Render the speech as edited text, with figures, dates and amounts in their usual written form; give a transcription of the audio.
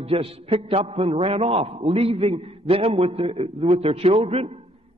Just picked up and ran off, leaving them with their children.